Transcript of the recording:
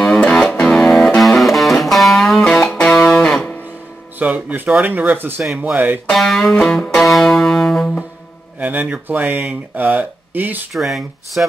So you're starting the riff the same way, and then you're playing E string, 7th